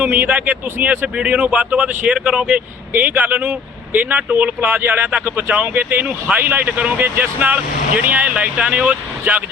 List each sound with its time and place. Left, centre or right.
0.0 s speech: right
2.9 s speech: right